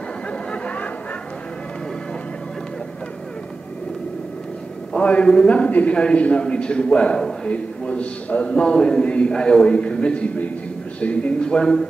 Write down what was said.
I remember the occasion only too well. It was a lull in the AOE committee meeting proceedings when